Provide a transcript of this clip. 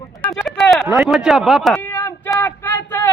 नाही कुणाच्या बापा. आमच्या हक्काचं.